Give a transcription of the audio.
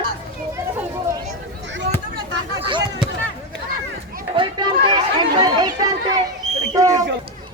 ওই প্রান্তে, একবার এই প্রান্তে। তো।